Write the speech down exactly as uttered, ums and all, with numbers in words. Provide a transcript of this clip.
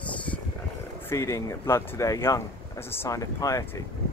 Feeding blood to their young as a sign of piety.